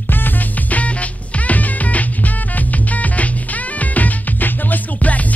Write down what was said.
Now let's go back.